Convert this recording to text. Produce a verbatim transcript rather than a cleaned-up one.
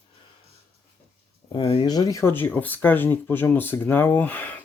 Jeżeli chodzi o wskaźnik poziomu sygnału,